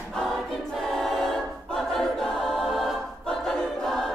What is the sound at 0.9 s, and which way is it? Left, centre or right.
Choir, centre.